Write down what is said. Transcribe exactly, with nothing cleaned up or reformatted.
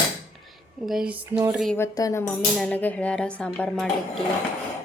Guys ನೋಡ್ರಿ, ಇವತ್ತು ನಮ್ಮ ಮಮ್ಮಿ ನನಗೆ ಹೇಳ್ಯಾರ ಸಾಂಬಾರು ಮಾಡಲಿಕ್ಕೆ.